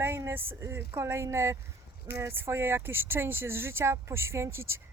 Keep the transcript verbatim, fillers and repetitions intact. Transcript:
Kolejne, kolejne swoje jakieś część życia poświęcić.